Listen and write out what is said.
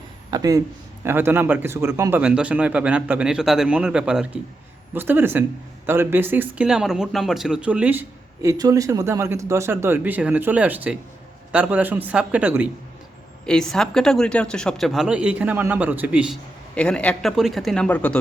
আপনি হয়তো নাম্বার কিছু করে কম পাবেন, 10-এ 9 পাবেন, 8 পাবেন, এটা তাদের মনের ব্যাপার আর কি, বুঝতে পেরেছেন? তাহলে বেসিক স্কিলে আমার মোট নাম্বার ছিল 40, এই 40-এর মধ্যে আমার কিন্তু 10 আর 10 20 এখানে চলে আসছে। তারপরে আসুন সাব ক্যাটাগরি, এই সাব ক্যাটাগরিটা হচ্ছে সবচেয়ে ভালো, এইখানে আমার নাম্বার হচ্ছে 20। এখানে একটা পরীক্ষাতেই নাম্বার কত?